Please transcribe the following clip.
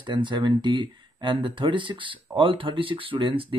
Than 70, and all 36 students, they